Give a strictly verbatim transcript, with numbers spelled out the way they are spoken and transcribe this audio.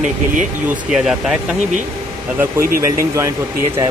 के लिए यूज़ किया जाता है। कहीं भी अगर कोई भी वेल्डिंग जॉइंट होती है, चाहे।